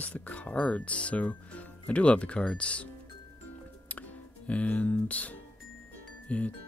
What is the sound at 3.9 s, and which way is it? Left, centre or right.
Music, left.